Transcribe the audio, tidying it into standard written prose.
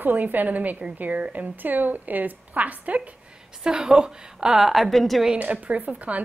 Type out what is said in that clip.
Cooling fan of the MakerGear M2 is plastic. So I've been doing a proof of concept.